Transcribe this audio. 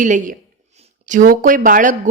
લઈએ. જો કોઈ બાળક.